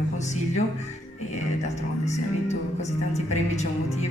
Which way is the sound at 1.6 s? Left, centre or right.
Left.